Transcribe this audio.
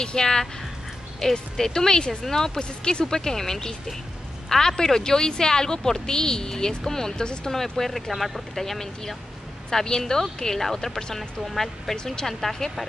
Dije, ah, tú me dices, no, pues es que supe que me mentiste. Ah, pero yo hice algo por ti y es como, entonces tú no me puedes reclamar porque te haya mentido, sabiendo que la otra persona estuvo mal, pero es un chantaje para